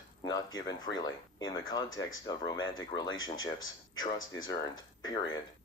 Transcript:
not given freely. In the context of romantic relationships, trust is earned, period.